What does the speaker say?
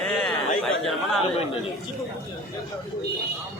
பயங்கரமான ஆளு.